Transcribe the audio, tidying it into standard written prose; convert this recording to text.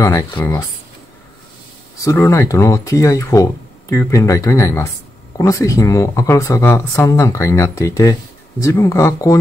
はないかと思います。スルーナイトの TI4 というペンライトになります。この製品も明るさが3段階になっていて、自分が購